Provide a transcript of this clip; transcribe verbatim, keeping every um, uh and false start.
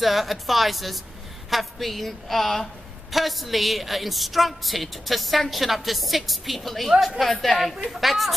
Uh, advisors have been uh, personally uh, instructed to sanction up to six people each per day. That's.